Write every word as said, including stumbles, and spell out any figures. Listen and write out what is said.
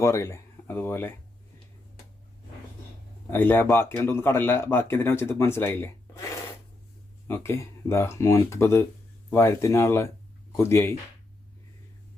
പറയില്ലേ, അതുപോലെ അതിലെ ബാക്കി രണ്ടൊന്ന് കടല ബാക്കി എന്തിനാ വെച്ചത് മനസ്സിലായില്ലേ? ഓക്കെ, ഇതാ മോനക്കിപ്പോൾ ഇത് വാരത്തിനുള്ള കൊതിയായി.